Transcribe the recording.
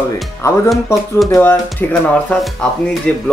হবে। আবেদনপত্র দেওয়ার ঠিকানা, অর্থাৎ আপনি যে